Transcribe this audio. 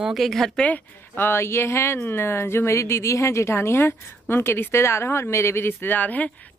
के घर पे। ये हैं जो मेरी दीदी हैं, जेठानी हैं, उनके रिश्तेदार हैं और मेरे भी रिश्तेदार हैं।